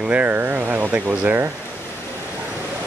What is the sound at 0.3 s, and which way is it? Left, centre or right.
Speech, right.